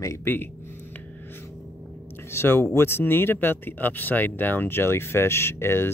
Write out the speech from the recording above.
May be. So what's neat about the upside down jellyfish is